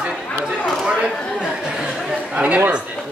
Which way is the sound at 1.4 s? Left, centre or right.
Centre.